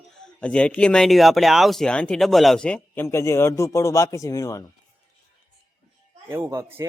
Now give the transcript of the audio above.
હજી એટલી માંડવી આપણે આવશે, આનાથી ડબલ આવશે, કેમ કે જે અડધું પડું બાકી છે વીણવાનું, એવું કાંક છે.